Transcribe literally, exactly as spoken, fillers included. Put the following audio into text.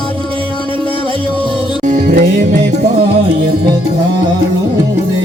પ્રેમે પાય પખાળું.